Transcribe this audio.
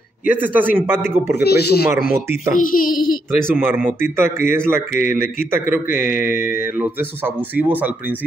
Y este está simpático porque trae su marmotita. Trae su marmotita que es la que le quita, creo que los de esos abusivos al principio.